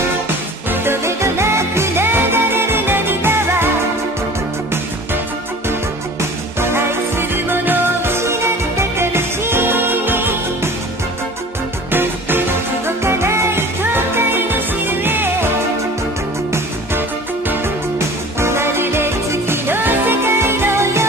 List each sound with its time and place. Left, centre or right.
0.7 s music: right
6.6 s music: right
11.9 s music: right
17.9 s music: right